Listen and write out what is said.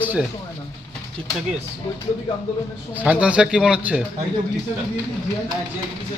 ঠিকঠাকই এসছে। সায়ন্তন স্যার, কি মনে হচ্ছে?